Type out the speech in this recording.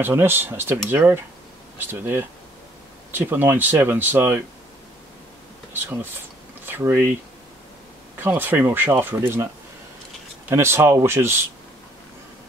On this, that's definitely zeroed. Let's do it there. 2.97, so it's kind of 3 mil shaft really, isn't it? And this hole, which is